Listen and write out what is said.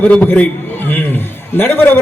விரும்புகிறேன். நடுவர்.